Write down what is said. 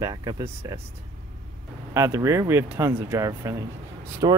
Backup assist. At the rear, we have tons of driver-friendly storage.